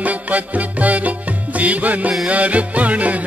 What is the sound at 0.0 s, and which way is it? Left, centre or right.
Music, right.